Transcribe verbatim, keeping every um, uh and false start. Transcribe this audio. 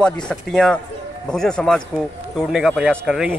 शक्तियां बहुजन समाज को तोड़ने का प्रयास कर रही हैं।